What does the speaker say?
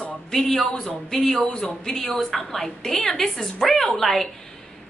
On videos, on videos, on videos. I'm like, damn, this is real. Like,